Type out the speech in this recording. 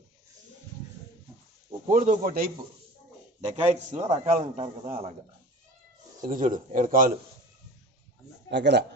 ఒక్కోటిది ఒక్కో టైపు. డెకాయిట్స్లో రకాలు అంటారు కదా, అలాగా. ఇక చూడు, ఇక్కడ కాలు అక్కడ.